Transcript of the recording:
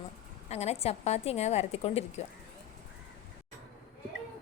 അങ്ങനെ ചപ്പാത്തി ഇങ്ങനെ പരത്തിക്കൊണ്ടിരിക്കുക.